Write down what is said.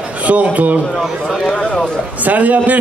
Son tur. Sarıya bir.